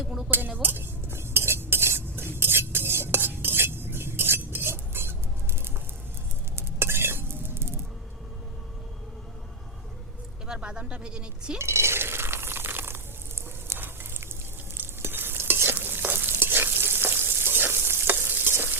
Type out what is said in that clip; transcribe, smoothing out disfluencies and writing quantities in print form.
গুঁড়ো করে নেব। এবার বাদামটা ভেজে নিচ্ছি।